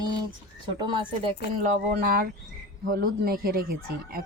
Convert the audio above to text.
ছোট মাছে দেখেন লবণ আর হলুদ মেখে রেখেছি।